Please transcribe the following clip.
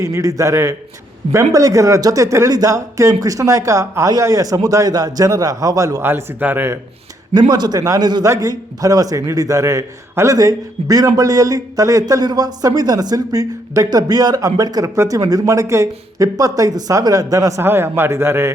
ನೀಡಿದ್ದಾರೆ. ಬೆಂಬಲಿಗರ ಜೊತೆ ತೆರಳಿದ ಕೆಎಂ ಕೃಷ್ಣನಾಯಕ ಆಯಾಯ ಸಮುದಾಯದ ಜನರ ಅಹವಾಲು ಆಲಿಸಿದ್ದಾರೆ. ನಿಮ್ಮ ಜೊತೆ ನಾನಿರುವುದಾಗಿ ಭರವಸೆ ನೀಡಿದ್ದಾರೆ. ಅಲ್ಲದೆ ಬೀರಂಬಳ್ಳಿಯಲ್ಲಿ ತಲೆ ಎತ್ತಲಿರುವ ಸಂವಿಧಾನ ಶಿಲ್ಪಿ doctor BR Ambedkar ಪ್ರತಿಮೆ ನಿರ್ಮಾಣಕ್ಕೆ 25,000 ಧನ ಸಹಾಯ ಮಾಡಿದ್ದಾರೆ.